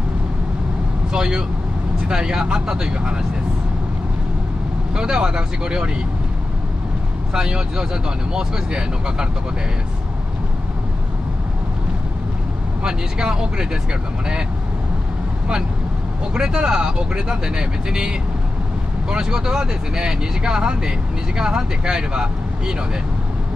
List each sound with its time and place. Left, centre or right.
1.1 s speech: centre
4.9 s speech: centre
7.3 s speech: centre
12.8 s speech: centre
16.3 s speech: centre